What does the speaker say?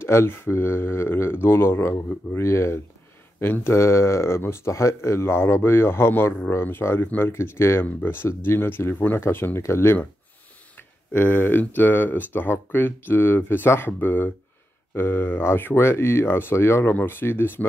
1000 دولار أو ريال. أنت مستحق العربية هامر مش عارف ماركة كام، بس ادينا تليفونك عشان نكلمك. أنت استحقيت في سحب عشوائي على سيارة مرسيدس.